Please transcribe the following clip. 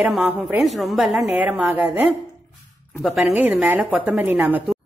நேரம் ஆகும் ஃப்ரெண்ட்ஸ், ரொம்ப எல்லாம் நேரம் ஆகாது. இப்ப பாருங்க, இது மேல கொத்தமல்லி நாம.